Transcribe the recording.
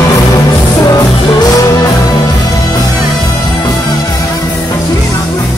So.